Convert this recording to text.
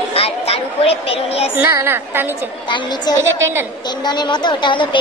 আর তার উপরে পেরোনিয়াস। না না, তার নিচে। তার নিচে এই যে টেন্ডন। টেন্ডনের মতো, ওটা হলো।